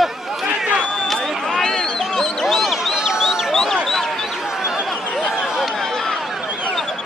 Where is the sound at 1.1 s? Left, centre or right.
Centre.